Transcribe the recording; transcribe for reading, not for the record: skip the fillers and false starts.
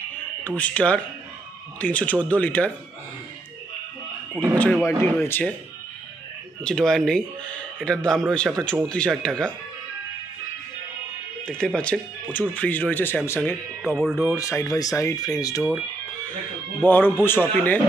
2 star, 314 litre, 20 বছরের warranty রয়েছে, নিচে ড্রয়ার নেই। এটার দাম রয়েছে আপনার 34,000 টাকা। দেখতে পাচ্ছেন প্রচুর ফ্রিজ রয়েছে স্যামসাংয়ের, double door, side by side, French door, Baharampur শপিংয়ে।